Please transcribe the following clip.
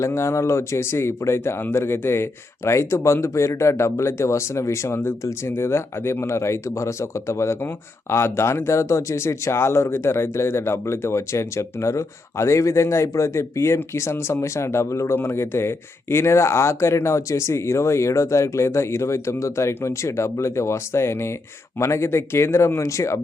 తెలంగాణలో వచ్చేసి ఇప్పుడైతే అందరికైతే రైతు బంధు పేరిట డబ్బులు అయితే వస్తున్న విషయం అందరికీ తెలిసింది కదా. అదే మన రైతు భరోసా కొత్త పథకం. దాని తర్వాత వచ్చేసి చాలా వరకు అయితే రైతులకైతే డబ్బులు అయితే వచ్చాయని చెప్తున్నారు. అదేవిధంగా ఇప్పుడైతే పిఎం కిసాన్ సంబంధించిన డబ్బులు కూడా మనకైతే ఈ నెల ఆఖరిన వచ్చేసి 27వ తారీఖు లేదా 29వ తారీఖు నుంచి డబ్బులు అయితే వస్తాయని మనకైతే కేంద్రం నుంచి.